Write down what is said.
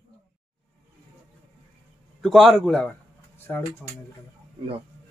ତୁ କର ଗୁଳାବା ସାଡୁ କଣ।